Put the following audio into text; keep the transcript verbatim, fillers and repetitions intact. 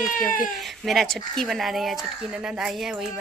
क्योंकि मेरा छुटकी बना रही है, छुटकी ननद आई है वही।